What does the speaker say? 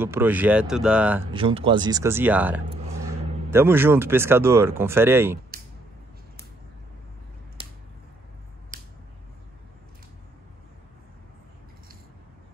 Projeto junto com as iscas Yara. Tamo junto, pescador. Confere aí.